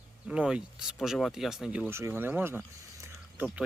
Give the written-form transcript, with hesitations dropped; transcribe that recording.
Ну, і споживати, ясне діло, що його не можна. Тобто.